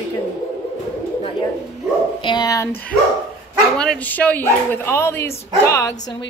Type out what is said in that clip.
Not yet. And I wanted to show you with all these dogs, and we